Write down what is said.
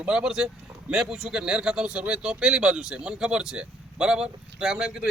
બરાબર છે. મેં પૂછ્યું કે નહેર ખાતાનું સર્વે તો પેલી બાજુ છે, મને ખબર છે, બરાબર. તો એમણે એમ કીધું.